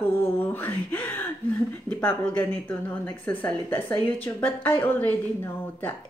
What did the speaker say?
Hindi pa ako ganito, no, nagsasalita sa YouTube. But I already know the